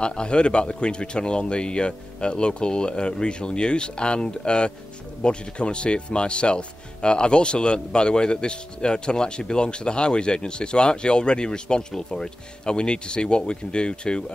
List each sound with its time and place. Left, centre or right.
0.0 s speech: centre